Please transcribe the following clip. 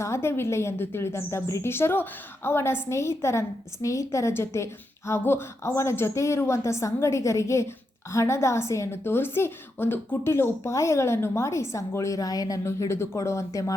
ಸಾಧ್ಯವಿಲ್ಲ ಎಂದು ತಿಳಿದಂಥ ಬ್ರಿಟಿಷರು ಅವನ ಸ್ನೇಹಿತರ ಜೊತೆ ಹಾಗೂ ಅವನ ಜೊತೆ ಇರುವಂಥ ಸಂಗಡಿಗರಿಗೆ ಹಣದ ಆಸೆಯನ್ನು ತೋರಿಸಿ ಒಂದು ಕುಟಿಲ ಉಪಾಯಗಳನ್ನು ಮಾಡಿ ಸಂಗೊಳ್ಳಿ ರಾಯಣ್ಣನನ್ನು ಹಿಡಿದುಕೊಡುವಂತೆ.